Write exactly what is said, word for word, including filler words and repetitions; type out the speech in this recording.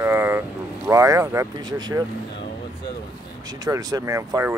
Uh, Raya, that piece of shit. No, what's the other one's name? She tried to set me on fire with.